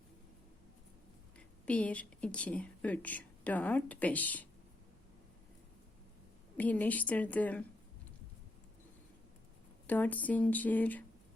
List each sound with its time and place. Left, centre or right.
1.6 s a woman's voice: centre
6.6 s a woman's voice: centre
9.8 s a woman's voice: centre